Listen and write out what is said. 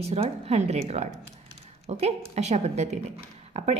Rod, 100 rod. Okay, अशा पद्धतीने आपण.